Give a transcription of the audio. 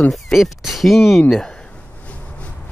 2015.